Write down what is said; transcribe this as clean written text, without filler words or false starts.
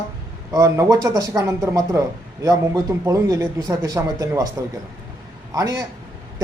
90च्या दशकानंतर मात्र या मुंबईतून पळून गेले, दुसऱ्या देशामध्ये त्यांनी वास्तव्य केलं आणि.